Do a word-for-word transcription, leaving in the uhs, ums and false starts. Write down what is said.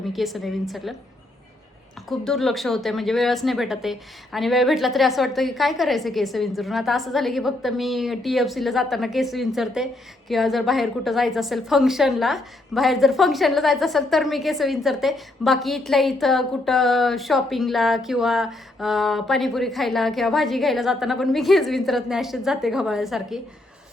मी केस नाही विंचरलं. खूप दुर्लक्ष होतंय, म्हणजे वेळच नाही भेटत आहे. आणि वेळ भेटला तरी असं वाटतं की काय करायचं केस विंचरून. आता असं झालं की फक्त मी टी एफ सीला जाताना केस विंचरते किंवा जर बाहेर कुठं जायचं असेल फंक्शनला, बाहेर जर फंक्शनला जायचं असेल तर मी केस विंचरते. बाकी इथल्या इथं कुठं शॉपिंगला किंवा अं, पाणीपुरी खायला किंवा भाजी घ्यायला जाताना पण मी केस विंचरत नाही, अशीच जाते घबाळ्यासारखी.